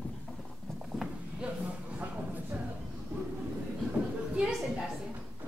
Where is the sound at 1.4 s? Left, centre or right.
Centre.